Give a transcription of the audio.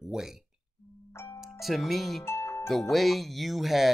way. To me, the way you had